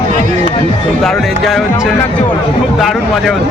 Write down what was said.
খুব দারুণ এনজয় হচ্ছে, খুব দারুণ মজা হচ্ছে।